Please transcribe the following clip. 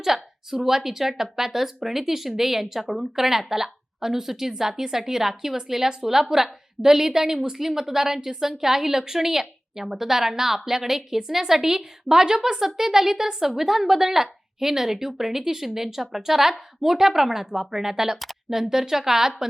सुरुवातीच्या टप्प्यातच प्रणिती शिंदे यांच्याकडून करण्यात आला. अनुसूचित जातीसाठी राखीव असलेल्या सोलापुरात दलित आणि मुस्लिम मतदारांची संख्या ही लक्षणीय आहे. या मतदारांना आपल्याकडे खेचण्यासाठी भाजप सत्तेत आली तर संविधान बदलणार हे नरेटिव्ह प्रणिती शिंदेच्या प्रचारात मोठ्या प्रमाणात वापरण्यात आलं. नंतरच्या काळात.